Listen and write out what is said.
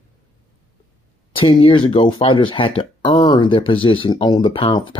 10 years ago, fighters had to earn their position on the pound for